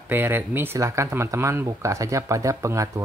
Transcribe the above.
Redmi, silahkan teman-teman buka saja pada pengaturan.